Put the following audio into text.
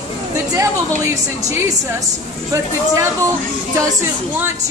The devil believes in Jesus, but the devil doesn't want